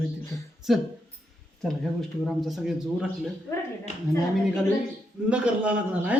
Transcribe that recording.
तिथं. चल चला, ह्या गोष्टीवर आमचा सगळ्यांचं उरकलं उरकले का? आणि आम्ही निघालो नगरला लग्नाला आहे.